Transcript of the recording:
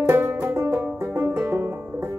(no speech)